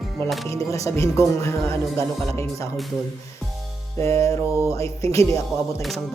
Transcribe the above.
Malaki, hindi ko na sabihin kung ano, gaano kalaki yung sahod doon. Pero I think hindi ako abot ng isang